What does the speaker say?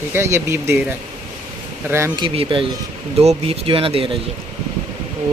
ठीक है, ये बीप दे रहा है, रैम की बीप है ये, दो बीप्स जो है ना दे रही है।